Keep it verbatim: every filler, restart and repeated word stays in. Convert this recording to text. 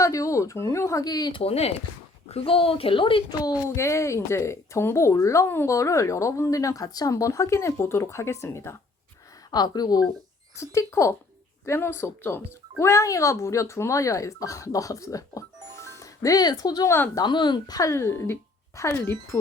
라디오 종료하기 전에 그거 갤러리 쪽에 이제 정보 올라온 거를 여러분들이랑 같이 한번 확인해 보도록 하겠습니다. 아, 그리고 스티커 빼놓을 수 없죠. 고양이가 무려 두 마리나 나왔어요. 내 소중한 남은 팔, 리, 팔 리프.